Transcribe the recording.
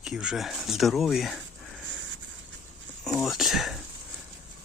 Такі вже здорові. От.